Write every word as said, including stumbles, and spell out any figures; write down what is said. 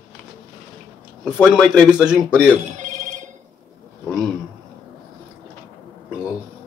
Foi numa entrevista de emprego. Hum. Hum.